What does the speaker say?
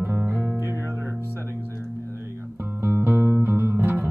Give your other settings there. Yeah, there you go.